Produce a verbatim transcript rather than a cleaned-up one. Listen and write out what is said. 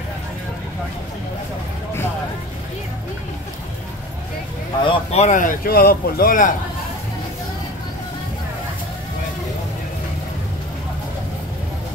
A dos dólares la lechuga, dos por dólar.